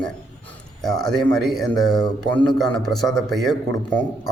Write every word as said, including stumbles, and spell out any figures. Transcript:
அதே மாதிரி அந்த பொண்ணுக்கான பிரசாத பையை கொடுப்போம்.